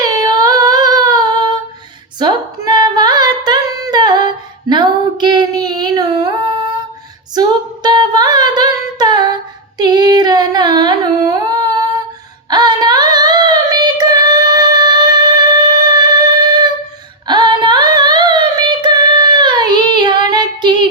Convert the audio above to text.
ಓ ಸ್ವಪ್ನವ ತಂದ ನೌಕೆ ನೀನು, ಸೂಕ್ತವಾದಂಥ ತೀರ ನಾನು. ಅನಾಮಿಕ ಅನಾಮಿಕ ಈ ಅಣಕ್ಕಿ.